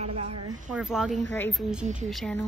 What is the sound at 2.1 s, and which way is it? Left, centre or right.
Speech, centre.